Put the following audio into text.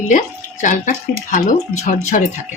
দিলে চালটা খুব ভালো ঝরঝরে থাকে।